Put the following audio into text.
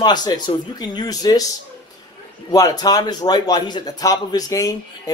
I said, so if you can use this while the time is right, while he's at the top of his game, and